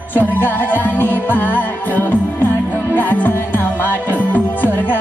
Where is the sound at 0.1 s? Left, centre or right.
Left.